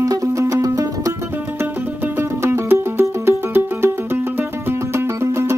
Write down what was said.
(no speech)